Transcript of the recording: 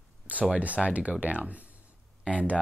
So I decide to go down. And